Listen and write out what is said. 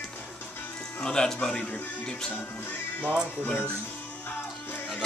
My dad's buddy dips Longhorn. My uncle does. Wintergreen.